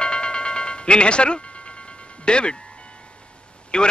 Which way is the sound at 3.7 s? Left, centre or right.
Left.